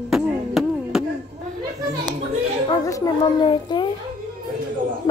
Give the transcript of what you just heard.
Tapos may mamete.